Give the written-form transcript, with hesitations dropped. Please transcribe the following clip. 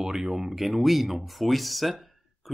Genuinum fuisse.